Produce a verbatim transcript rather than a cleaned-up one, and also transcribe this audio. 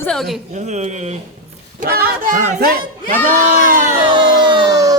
여기. 여기 여기 여기. 하나, 둘, 셋, 가자!